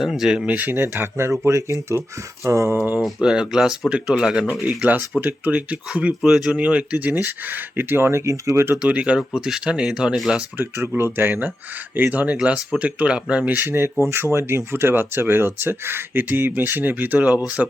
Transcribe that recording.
যে মেশিনের ঢাকনার উপরে কিন্তু গ্লাস প্রোটেক্টর লাগানো। এই গ্লাস প্রোটেক্টর একটি খুবই প্রয়োজনীয় একটি জিনিস। এটি অনেক ইনকিউবেটর তৈরিকারক প্রতিষ্ঠান এই ধরনের গ্লাস প্রোটেক্টরগুলো দেয় না। এই ধরনের গ্লাস প্রোটেক্টর আপনার মেশিনে কোন সময় ডিম ফুটে বাচ্চা বের হচ্ছে, এটি মেশিনের ভিতরে অবস্থা।